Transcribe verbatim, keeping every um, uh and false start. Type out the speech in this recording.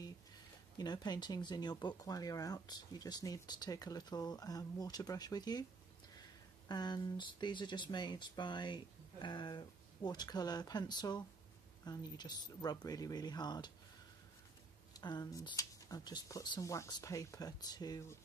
You know, paintings in your book while you're out. You just need to take a little um, water brush with you. And these are just made by uh, watercolour pencil, and you just rub really, really hard. And I've just put some wax paper to